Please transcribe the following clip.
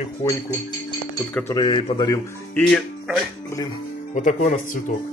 Хоньку, тот, который я ей подарил. И, ай, блин, вот такой у нас цветок.